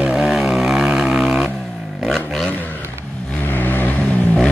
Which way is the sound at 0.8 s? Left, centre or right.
Centre.